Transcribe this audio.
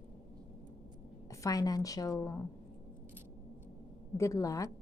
Financial good luck.